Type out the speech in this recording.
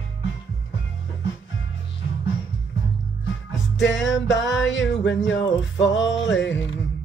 I stand by you when you're falling.